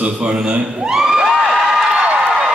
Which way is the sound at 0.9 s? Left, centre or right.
Centre.